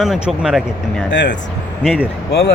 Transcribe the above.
Çok merak ettim yani. Evet. Nedir? Vallahi.